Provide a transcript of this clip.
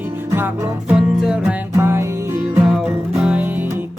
หากลมฝนจะแรงไปเราไม่